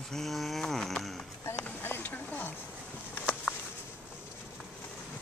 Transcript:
I didn't turn it off.